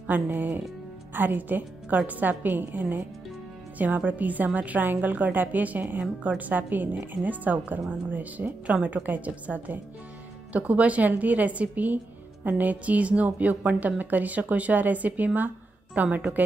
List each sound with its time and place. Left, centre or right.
0.1 s a woman's voice: right